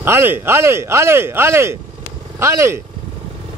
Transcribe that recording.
Allez, allez, allez, allez, allez.